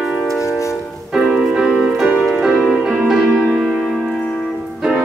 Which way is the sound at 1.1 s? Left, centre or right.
Centre.